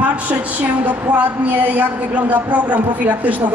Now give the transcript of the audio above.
Patrzeć się dokładnie, jak wygląda program profilaktyczno.